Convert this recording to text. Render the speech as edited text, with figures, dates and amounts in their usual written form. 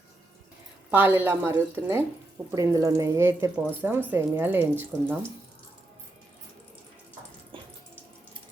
పాలు ఇలా మరుగుతున్నాయి. ఇప్పుడు ఇందులో నెయ్యి అయితే పోసాం. సేమియాలు వేయించుకుందాం.